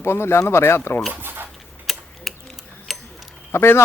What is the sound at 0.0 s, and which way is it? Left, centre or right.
Speech, left.